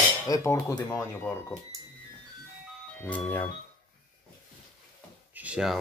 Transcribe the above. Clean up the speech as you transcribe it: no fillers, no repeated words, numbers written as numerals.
Porco demonio, porco. Andiamo. Ci siamo.